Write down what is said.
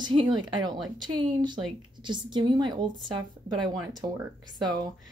Like, I don't like change, like just give me my old stuff, but I want it to work. So